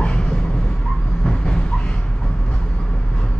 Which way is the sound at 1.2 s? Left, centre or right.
Left.